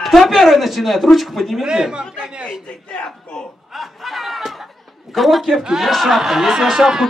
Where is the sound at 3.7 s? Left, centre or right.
Centre.